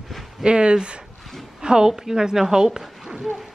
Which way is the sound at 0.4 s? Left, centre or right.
Right.